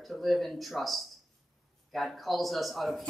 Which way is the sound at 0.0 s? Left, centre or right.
Centre.